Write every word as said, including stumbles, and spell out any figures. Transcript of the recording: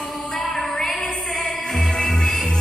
Pulled out a ring and said, marry me.